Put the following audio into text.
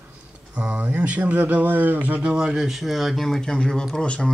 Им всем задавались одним и тем же вопросом.